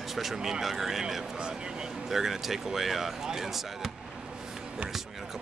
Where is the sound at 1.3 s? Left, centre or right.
Right.